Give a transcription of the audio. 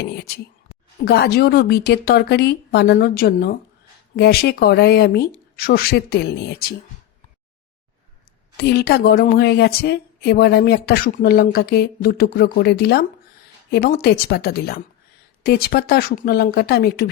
নিয়েছি। গাজর ও বিটের তরকারি বানানোর জন্য গ্যাসে কড়াইয়ে আমি সর্ষের তেল নিয়েছি। তেলটা গরম হয়ে গেছে। এবার আমি একটা শুকনো লঙ্কাকে দু টুকরো করে দিলাম এবং তেজপাতা দিলাম। তেজপাতা শুকনো লঙ্কাটা আমি একটু